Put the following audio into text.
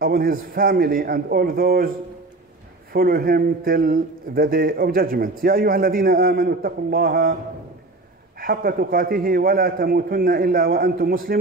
Upon his family and all those follow him till the day of judgment. يا أيها الذين آمنوا اتقوا الله حق تقاته ولا تموتن إلا وأنتم مسلمون.